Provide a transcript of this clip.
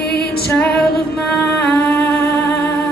Child of mine.